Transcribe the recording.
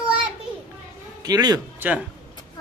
કીળ્યું ચા.